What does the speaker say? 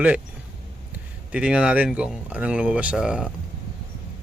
Uli. Titingnan natin kung anong lumabas sa.